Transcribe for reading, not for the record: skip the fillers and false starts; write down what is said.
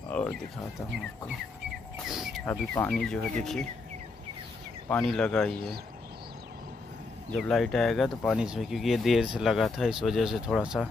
और दिखाता हूँ आपको। अभी पानी जो है देखिए, पानी लगा ही है। जब लाइट आएगा तो पानी इसमें, क्योंकि ये देर से लगा था इस वजह से थोड़ा सा।